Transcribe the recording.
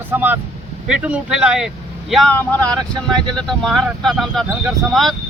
समाज पेटून उठलेला आहे. या आम्हाला आरक्षण नाही दिलं तर महाराष्ट्रात आमचा धनगर समाज.